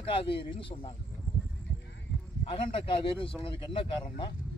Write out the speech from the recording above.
காவேரின்னு சொன்னாங்க. அகண்ட காவேரின்னு சொன்னதுக்கு என்ன காரணம்னா,